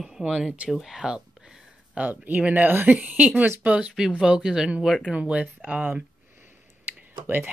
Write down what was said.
Wanted to help, even though he was supposed to be focused on working with.